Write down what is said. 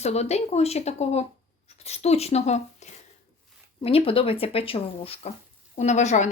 Солоденького ще такого штучного. Мені подобається печиво вушка. У Новожанці.